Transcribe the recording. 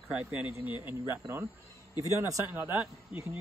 Crepe bandage and you wrap it on. If you don't have something like that, you can